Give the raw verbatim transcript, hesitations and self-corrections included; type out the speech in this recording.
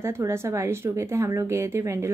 था, थोड़ा सा बारिश रुके थे, हम लोग गए थे।